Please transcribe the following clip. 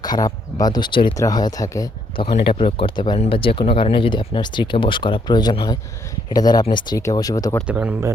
খারাপ বা দুশ্চরিত্রা হয়ে থাকে তখন এটা প্রয়োগ করতে পারেন, বা যে কোনো কারণে যদি আপনার স্ত্রীকে বশ করা প্রয়োজন হয় এটা দ্বারা আপনার স্ত্রীকে বশীভূত করতে পারেন।